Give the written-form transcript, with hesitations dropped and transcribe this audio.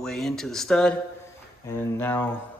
Way into the stud, and now